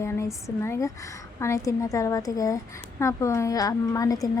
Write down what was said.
అని ఇస్తున్నాను. ఇక అని తిన్న తర్వాత ఇక నాకు అని తిన్న.